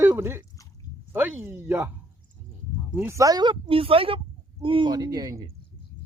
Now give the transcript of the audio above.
วันนี้ เฮ้ยอย่า มีไซส์ครับมีไซส์ครับ ก่อนนิดเดียวเองพี่